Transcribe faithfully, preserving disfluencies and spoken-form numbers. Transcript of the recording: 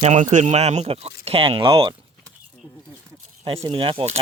ยามกลางคืนมามึงก็แข่งโลด ไปสิเหนือกว่ากัน